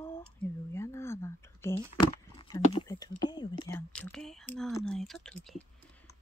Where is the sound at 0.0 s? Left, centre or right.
Centre.